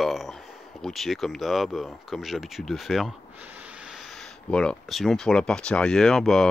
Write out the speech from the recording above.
Routier comme d'hab, comme j'ai l'habitude de faire. Voilà. Sinon pour la partie arrière, bah,